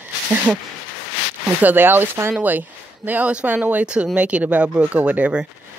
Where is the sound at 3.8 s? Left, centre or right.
Centre.